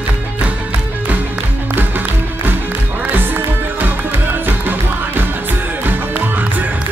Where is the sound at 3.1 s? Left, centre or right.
Right.